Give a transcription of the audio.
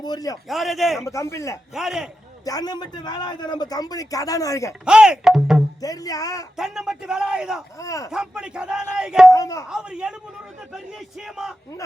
ஊர்லயும். யார் இது? நம்ம கம்பெனில. யாரு? தென்னம்பட்டு வேலாயுதம் நம்ம கம்பெனி கதாநாயகன். ஏய், தெரியலையா? தென்னம்பட்டு வேலாயுதம் கம்பெனி கதாநாயகன். ஆமா. அவர் எலும்பு பெரிய விஷயமா.